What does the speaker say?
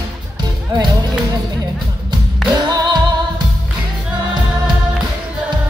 All right, I want to hear you guys over here. Come on. Love is love is love.